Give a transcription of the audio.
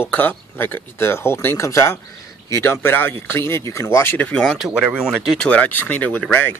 Cup, like the whole thing comes out. You dump it out, you clean it, you can wash it if you want to, whatever you want to do to it. I just cleaned it with a rag.